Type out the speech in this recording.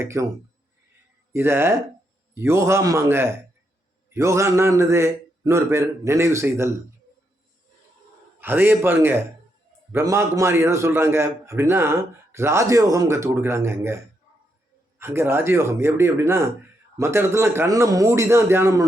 கிடைக்கும். இதை யோகாம்பாங்க. யோகான்னா என்னது? இன்னொரு பேர் நினைவு செய்தல். அதையே பாருங்க, பிரம்மா குமாரி என்ன சொல்கிறாங்க அப்படின்னா ராஜயோகம் கற்றுக் கொடுக்குறாங்க. அங்கே ராஜயோகம் எப்படி அப்படின்னா, மற்ற இடத்துலலாம் கண்ணை மூடி தான் தியானம்.